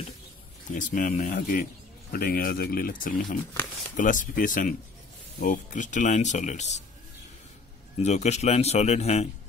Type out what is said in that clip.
इसमें हमने आगे पढ़ेंगे आज अगले लेक्चर में हम classification of crystalline solids. जो क्रिस्टलाइन सॉलिड हैं।